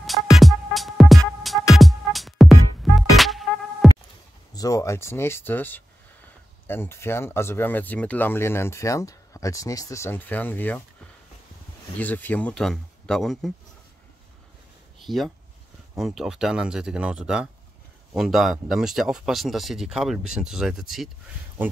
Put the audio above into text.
So, als nächstes entfernen, also wir haben jetzt die Mittelarmlehne entfernt. Als nächstes entfernen wir diese vier Muttern da unten, hier und auf der anderen Seite genauso da und da. Da müsst ihr aufpassen, dass ihr die Kabel ein bisschen zur Seite zieht und